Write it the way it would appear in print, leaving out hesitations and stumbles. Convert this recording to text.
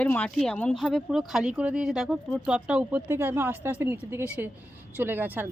মাটি এমনভাবে পুরো খালি করে দিয়েছে, দেখো পুরো টবটা উপর থেকে একদম আস্তে আস্তে নিচের দিকে সে চলে গেছে। আর